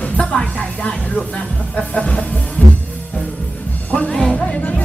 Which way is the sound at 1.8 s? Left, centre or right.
Left.